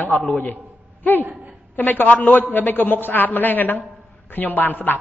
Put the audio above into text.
អត់លួចទេហេតែមិនក៏អត់លួច មិនក៏មុខស្អាតម្លេះថ្ងៃហ្នឹងខ្ញុំបានស្ដាប់។